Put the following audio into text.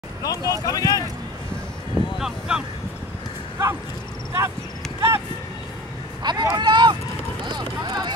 Long ball coming in. Come, come, come, tap, tap.